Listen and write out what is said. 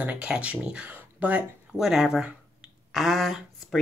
Gonna catch me, but whatever. I spray.